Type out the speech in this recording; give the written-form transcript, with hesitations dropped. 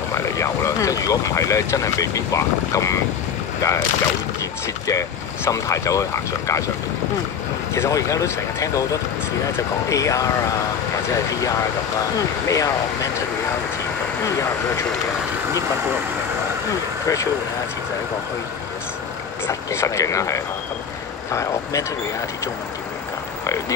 同埋理由啦。即係如果唔係咧，真係未必話咁有熱切嘅心態走去行上街上面。其實我而家都成日聽到好多同事咧就講 AR 啊，或者係 VR 咁啦。咁 AR augmented reality，咁 VR virtual reality，咁英文好容易明啦。Virtual reality 就係一個虛擬嘅實景實景啦，係。咁但係 augmented reality 中文點譯㗎？係呢。